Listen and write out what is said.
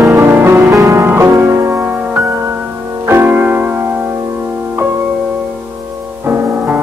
(no speech)